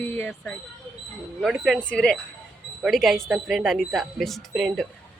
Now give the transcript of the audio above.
Years ಆಯ್ತು. ನೋಡಿ friends, ಇವರೇ ನೋಡಿ ಗೈಸ್, ನನ್ನ friend Anita, best friend.